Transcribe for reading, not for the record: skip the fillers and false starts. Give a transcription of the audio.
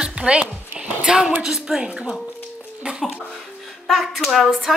Just playing. Tell him we're just playing. Come on. Back to what I was talking.